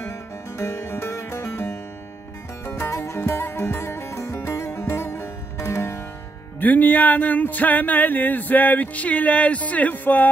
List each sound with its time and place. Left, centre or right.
0.6 s music: left
6.6 s speech: left